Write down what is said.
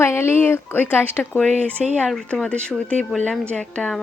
Finally ওই কাজটা করে এসেই আর তোমাদের শুরুতেই বললাম যে একটা।